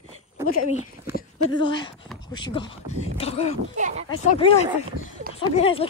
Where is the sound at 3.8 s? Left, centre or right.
Centre.